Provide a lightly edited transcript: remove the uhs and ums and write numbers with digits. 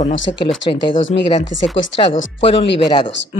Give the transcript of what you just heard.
Conoce que los 32 migrantes secuestrados fueron liberados.